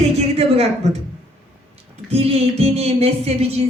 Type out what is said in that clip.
Geride bırakmadım. Dili, dini, mezhebi,